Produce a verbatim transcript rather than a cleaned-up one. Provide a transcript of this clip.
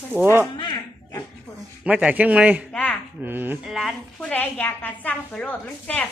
โอ้ สั่งมาจากคุณ มาจากเชียงใหม่ จ้า อืม ร้านผู้ใดอยากก็สั่งไปโลดมันแซ่บ.